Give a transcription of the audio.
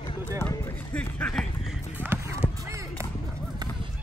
Go down.